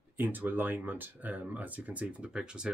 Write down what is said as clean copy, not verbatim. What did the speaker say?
into alignment, as you can see from the pictures here.